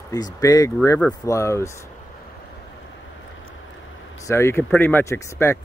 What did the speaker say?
These big river flows. So you can pretty much expect